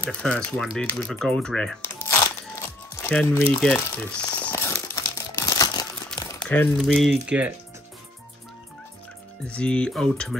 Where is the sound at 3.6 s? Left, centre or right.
Centre.